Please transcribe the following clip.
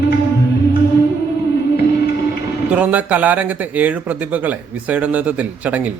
തുടർന്ന് കലാരംഗത്തെ 7 പ്രതിഭകളെ വിസയുടെ നേതൃത്വത്തിൽ ചടങ്ങിൽ.